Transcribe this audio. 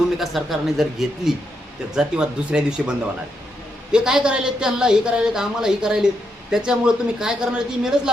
भूमिका सरकारने जर घेतली तर जातीवाद दुसऱ्या दिवशी बंद होणार आहे. ते काय करायले, त्यांना हे करायले, आम्हाला हे करायले, त्याच्यामुळे तुम्ही काय करणार ती मेळच.